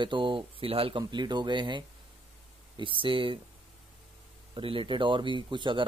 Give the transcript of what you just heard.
तो फिलहाल कंप्लीट हो गए हैं। इससे रिलेटेड और भी कुछ अगर।